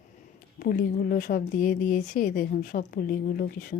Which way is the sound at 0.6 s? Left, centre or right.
Left.